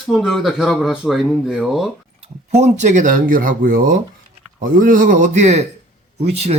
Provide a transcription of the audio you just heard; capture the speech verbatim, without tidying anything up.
폰도 여기다 결합을 할 수가 있는데요. 폰 잭에다 연결하고요. 어, 이 녀석은 어디에 위치를